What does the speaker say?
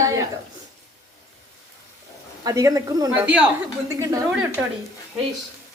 അധികം നിൽക്കുന്നുണ്ടോ? മതിയോ? കൂടി ഇട്ടോടി. ഏയ്ഷ്.